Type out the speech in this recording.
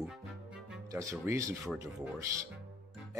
That's a reason for a divorce.